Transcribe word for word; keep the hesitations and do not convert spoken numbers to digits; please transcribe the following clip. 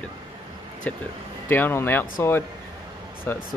Tipped it down on the outside, so it's